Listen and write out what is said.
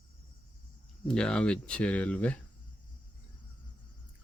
આવે જ છે રેલવે.